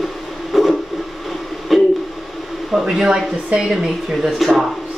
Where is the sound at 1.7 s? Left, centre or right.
Centre.